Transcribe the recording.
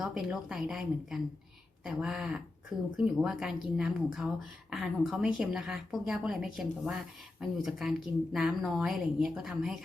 ก็เป็นโรคไตได้เหมือนกัน แต่ว่าคือขึ้นอยู่กับว่าการกินน้ำของเขาอาหารของเขาไม่เค็มนะคะ พวกหญ้าพวกอะไรไม่เค็มแต่ว่ามันอยู่จากการกินน้ำน้อยอะไรเงี้ยก็ทำให้